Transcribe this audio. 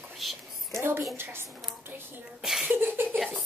Questions. It'll be interesting to hear. Yes.